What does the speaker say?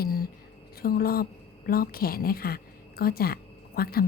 ช่วงรอบแขนเนี่ยค่ะ ก็จะควักทำ